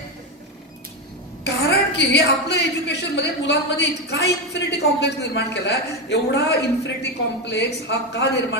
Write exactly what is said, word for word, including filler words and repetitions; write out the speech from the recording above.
कारण की आपलं एज्युकेशन मध्ये मुलांमध्ये इतका इन्फिरिटी कॉम्प्लेक्स निर्माण केलाय. एवढा इन्फिरिटी कॉम्प्लेक्स हा का निर्माण?